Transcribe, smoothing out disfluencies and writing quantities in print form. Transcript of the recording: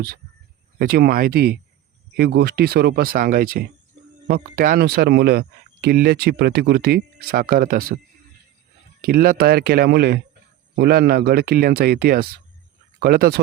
याची माहिती ही गोष्टी स्वरूपात सांगायचे. मग त्यानुसार मुलं किल्ल्याची प्रतिकृती साकारत असत. किल्ला तयार केल्यामुळे मुलांना गडकिल्ल्यांचा इतिहास कळतच.